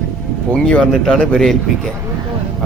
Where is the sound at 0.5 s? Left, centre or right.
Centre.